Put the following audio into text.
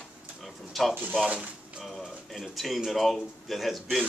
from top to bottom, and a team that has been